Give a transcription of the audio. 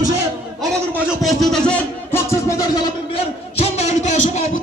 আমাদের মাঝে উপস্থিত আছেন কক্সবাজার জেলা বিএনপির সম্মানিত সভাপতি।